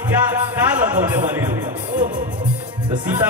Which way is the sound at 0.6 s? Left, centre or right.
Centre.